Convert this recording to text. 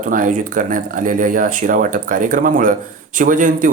आयोजित करण्यात आलेल्या या शिरावाटप कार्यक्रमामुळे शिवजयंती.